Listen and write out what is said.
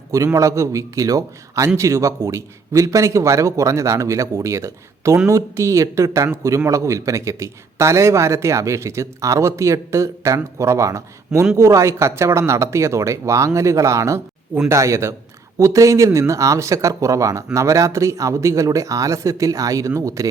കുരുമുളക് കിലോ 5 രൂപ കൂടി. വിൽപ്പനയ്ക്ക് വരവ് കുറഞ്ഞതാണ് വില കൂടിയത്. 98 ടൺ കുരുമുളക് വിൽപ്പനയ്ക്കെത്തി. തലേവാരത്തെ അപേക്ഷിച്ച് 68 ടൺ കുറവാണ്. മുൻകൂറായി കച്ചവടം നടത്തിയതോടെ വാങ്ങലുകളാണ് ഉണ്ടായത്. ഉത്തരേന്ത്യയിൽ നിന്ന് ആവശ്യക്കാർ കുറവാണ്. നവരാത്രി അവധികളുടെ ആലസ്യത്തിൽ ആയിരുന്നു ഉത്തരേന്ത്യ.